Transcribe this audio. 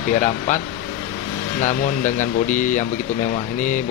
Viera 4, namun dengan bodi yang begitu mewah. Ini.